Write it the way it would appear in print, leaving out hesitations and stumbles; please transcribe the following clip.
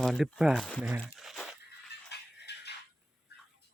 อนหรือเปล่านะฮะ